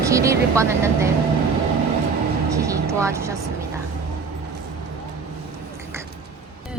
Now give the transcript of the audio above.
길 잃을 뻔했는데 히히 도와주셨습니다.